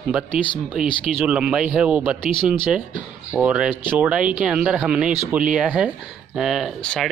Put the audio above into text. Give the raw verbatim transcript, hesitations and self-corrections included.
बत्तीस, इसकी जो लंबाई है वो बत्तीस इंच है और चौड़ाई के अंदर हमने इसको लिया है साढ़े।